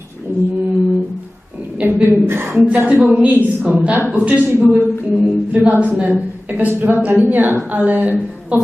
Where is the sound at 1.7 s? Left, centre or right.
Right.